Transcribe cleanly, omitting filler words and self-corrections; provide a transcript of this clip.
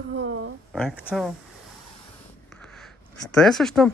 A jak to? Stejně seš tam.